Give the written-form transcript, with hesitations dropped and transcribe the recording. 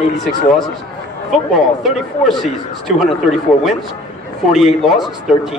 86 losses. Football, 34 seasons, 234 wins, 48 losses, 13.